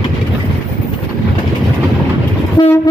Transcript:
(no speech)